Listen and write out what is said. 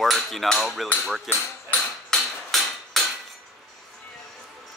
Work, you know, really working. Yeah.